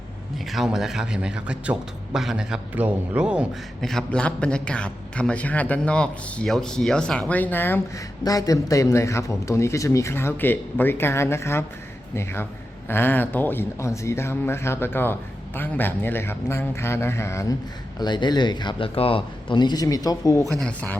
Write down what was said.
เนี่ยเข้ามาแล้วครับเห็นไหมครับกระจกทุกบานนะครับโปร่งโล่งนะครับรับบรรยากาศธรรมชาติด้านนอกเขียวเขียวสระว่ายน้ำได้เต็มๆเลยครับผมตรงนี้ก็จะมีคาราโอเกะบริการนะครับเนี่ยครับ โต๊ะหินอ่อนสีดำนะครับ แล้วก็ตั้งแบบนี้เลยครับ นั่งทานอาหารอะไรได้เลยครับ แล้วก็ตรงนี้ก็จะมีโต๊ะพูลขนาด 3